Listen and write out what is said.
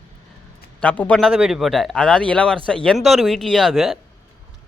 தப்பு பண்ணாத வீடு போட்டேன். அதாவது இளவரசர் எந்த ஒரு வீட்லேயாவது.